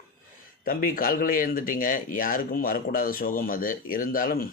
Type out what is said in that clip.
தம்பி, கால்களை இழந்துட்டீங்க. யாருக்கும் வரக்கூடாத சோகம் அது. இருந்தாலும்.